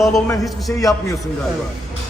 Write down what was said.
Bağlı olmayan hiçbir şey yapmıyorsun galiba.